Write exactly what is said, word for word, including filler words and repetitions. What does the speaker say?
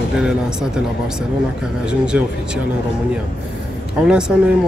Modele lansate la Barcelona, care ajunge oficial în România. Au lansat noi.